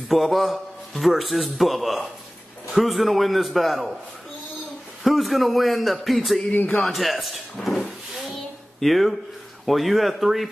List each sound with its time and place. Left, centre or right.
0.1 s a man's voice: centre
5.0 s a man's voice: centre
6.5 s speech: left
6.9 s a man's voice: centre